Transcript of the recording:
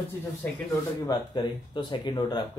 जब second order की बात करें तो सेकंड ऑर्डर आपका।